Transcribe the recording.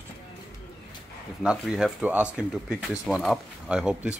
If not, we have to ask him to pick this one up. I hope this